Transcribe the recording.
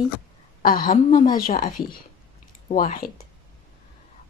أهم ما جاء فيه. 1.